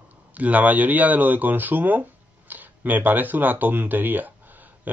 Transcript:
La mayoría de lo de consumo me parece una tontería.